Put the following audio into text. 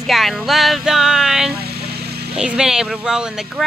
Gotten loved on. He's been able to roll in the grass.